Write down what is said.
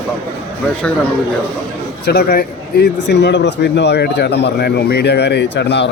പ്രേക്ഷകരാണ് വിലയിരുത്താം. ചേട്ടാ, ഈ സിനിമയുടെ പ്രസ് മീറ്റിന്റെ ഭാഗമായിട്ട് ചേട്ടൻ പറഞ്ഞായിരുന്നു മീഡിയക്കാരെ ചേട്ടനെ.